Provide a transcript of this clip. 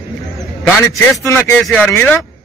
కానీ చేస్తున్న కేసీఆర్ మీద.